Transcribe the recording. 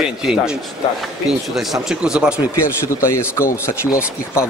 Pięć. Tak. Pięć tutaj samczyków. Zobaczmy, pierwszy tutaj jest gołąb Saciłowskich, Paweł.